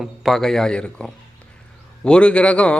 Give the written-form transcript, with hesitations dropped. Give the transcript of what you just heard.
பகையாக இருக்கும். ஒரு கிரகம்.